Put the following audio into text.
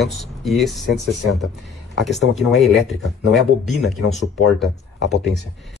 E esse 160. A questão aqui não é elétrica, não é a bobina que não suporta a potência.